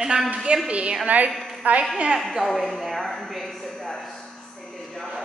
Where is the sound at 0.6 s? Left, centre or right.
Right.